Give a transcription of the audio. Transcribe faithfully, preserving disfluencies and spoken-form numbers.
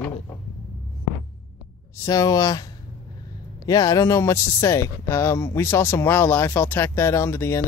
So, uh, yeah, I don't know much to say. Um, we saw some wildlife. I'll tack that on to the end.